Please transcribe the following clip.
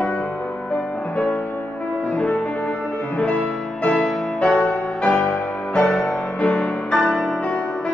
(no speech)